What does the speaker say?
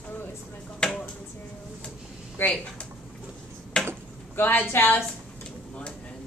Root is to make a hole in materials. Great. Go ahead, Chalice. Blunt end.